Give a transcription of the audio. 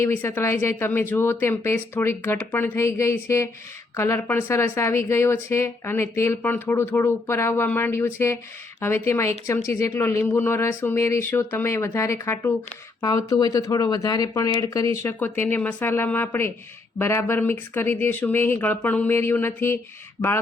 એવી સતળાઈ જાય. તમે જુઓ તેમ પેસ્ટ થોડીક ઘટ પણ થઈ ગઈ છે, કલર પણ સરસ આવી ગયો છે અને તેલ પણ થોડું થોડું ઉપર આવવા માંડ્યું છે. હવે તેમાં 1 ચમચી જેટલો લીંબુનો રસ ઉમેરીશું. તમે વધારે ખાટું ભાવતું હોય તો થોડો વધારે પણ એડ કરી શકો. તેને મસાલામાં આપણે બરાબર મિક્સ કરી દઈશું. મેં અહીં ગળપણ ઉમેર્યું નથી. બાળ.